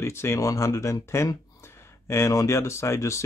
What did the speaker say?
It's saying 110, and on the other side just